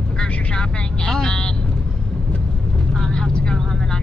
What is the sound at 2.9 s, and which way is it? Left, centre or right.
Vehicle, centre.